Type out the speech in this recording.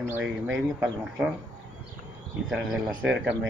9:30 para almorzar. Y tras de la cerca me